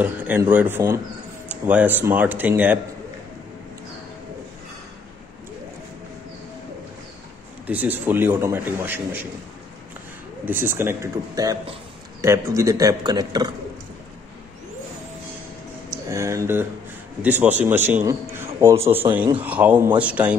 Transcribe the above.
Android phone via SmartThings app. This is fully automatic washing machine. This is connected to tap with a tap connector, and this washing machine also showing how much time.